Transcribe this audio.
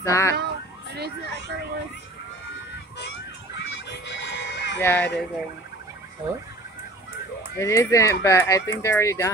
Not. No, it isn't. I thought it was. Yeah, it is. Huh? It isn't, but I think they're already done.